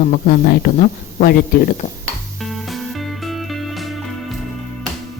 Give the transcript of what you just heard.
നമുക്ക് നന്നായിട്ടൊന്ന് വഴറ്റിയെടുക്കാം.